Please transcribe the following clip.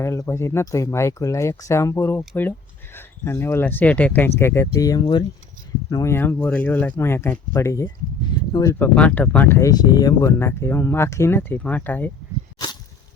એટલે પછી નહોતું એમાં હાઈકુલા એક આંબોરો પડ્યો અને ઓલા શેઠે કંઈક કંઈક હતી એમ બોરી ને અહીંયા આંબોરેલી ઓલા અહીંયા કંઈક પડી છે. ઓલી પર પાંઠા પાંઠા એ છે, એ અંબોર નાખે, આમ આખી નથી, પાંઠા એ.